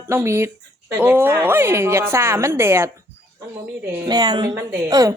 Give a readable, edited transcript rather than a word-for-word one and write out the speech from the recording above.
น้องบี โอ้ย อยากซ่ามันแดด มันบ่มีแดด แม่น มันแดด เออ